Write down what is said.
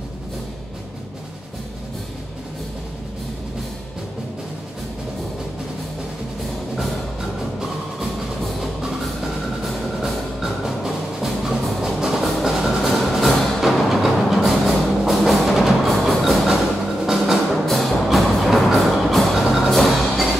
(no speech)